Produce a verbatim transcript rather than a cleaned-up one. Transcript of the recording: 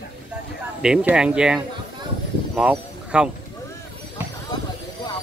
Điểm cho An Giang một không.